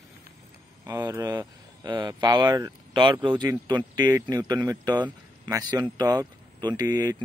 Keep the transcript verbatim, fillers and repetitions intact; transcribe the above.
और power torque ରହୁଛି twenty eight newton meter maximum torque twenty eight।